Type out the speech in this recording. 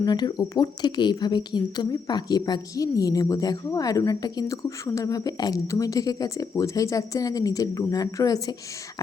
ডোনাটের ওপর থেকে এইভাবে কিন্তু আমি পাকিয়ে পাকিয়ে নিয়ে নেব। দেখো, আর ডোনাটটা কিন্তু খুব সুন্দরভাবে একদমই ঢেকে গেছে, বোঝাই যাচ্ছে না যে নিচে ডোনাট রয়েছে। আর